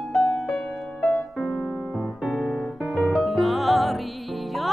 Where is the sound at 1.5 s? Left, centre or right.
Centre.